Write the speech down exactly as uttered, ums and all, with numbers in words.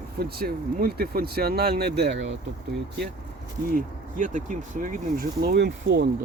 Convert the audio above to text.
Функці... Мультифункціональне дерево, тобто яке і є таким своєрідним житловим фондом.